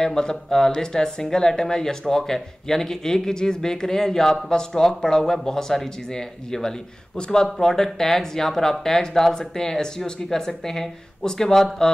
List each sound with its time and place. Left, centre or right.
0.0 s speech: centre
7.6 s speech: centre